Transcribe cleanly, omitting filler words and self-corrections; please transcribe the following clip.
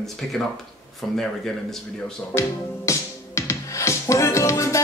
It's picking up from there again in this video, so. We're going back.